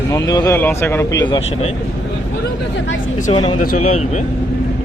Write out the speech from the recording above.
নন্দীবাজারের launch এখনো plays আসে নাই, কিছুক্ষণের মধ্যে চলে আসবে।